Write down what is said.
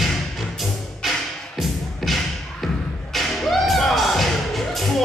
5, 4.